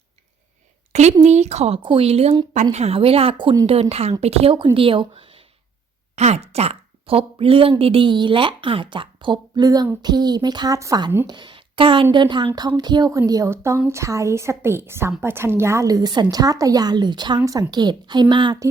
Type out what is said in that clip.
คลิปนี้ขอคุยเรื่องปัญหาเวลาคุณเดินทางไปเที่ยวคนเดียว อาจจะพบเรื่องดีๆ และอาจจะพบเรื่องที่ไม่คาดฝัน การเดินทางท่องเที่ยวคนเดียวต้องใช้สติสัมปชัญญะหรือสัญชาตญาณหรือช่างสังเกตให้มากที่